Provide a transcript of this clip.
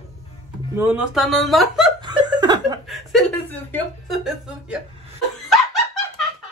No, no está normal. Se le subió, se le subió.